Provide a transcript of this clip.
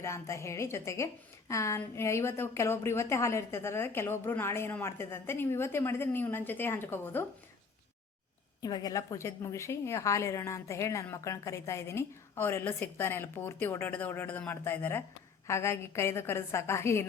ಅಂತ ಹೇಳಿ. ಜೊತೆಗೆ ಇವತ್ತು ಕೆಲವೊಬ್ರು ಇವತ್ತೇ ಹಾಲು ಎರಿತಿದ್ದಾರೆ, ಕೆಲವೊಬ್ಬರು ನಾಳೆ ಏನೋ ಮಾಡ್ತಿದ್ದಂತೆ. ನೀವು ಇವತ್ತೇ ಮಾಡಿದರೆ ನೀವು ನನ್ನ ಜೊತೆ ಹಂಚ್ಕೋಬೋದು. ಇವಾಗೆಲ್ಲ ಪೂಜೆದು ಮುಗಿಸಿ ಹಾಲು ಎರೋಣ ಅಂತ ಹೇಳಿ ನನ್ನ ಮಕ್ಕಳನ್ನ ಕರೀತಾ ಇದ್ದೀನಿ. ಅವರೆಲ್ಲೂ ಸಿಗ್ತಾನೆ ಇಲ್ಲ, ಪೂರ್ತಿ ಓಡಾಡೋದು ಓಡಾಡೋದು ಮಾಡ್ತಾ ಇದ್ದಾರೆ. ಹಾಗಾಗಿ ಕರೆದು ಕರೆದು ಸಾಕಾಗಿ.